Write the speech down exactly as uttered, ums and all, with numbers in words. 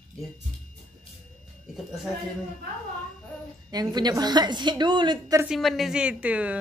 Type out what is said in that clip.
Ya. Ikut satu ini. Yang punya Pak sih dulu tersimpan di situ.